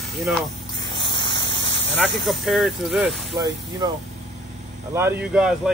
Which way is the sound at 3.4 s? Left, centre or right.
Centre.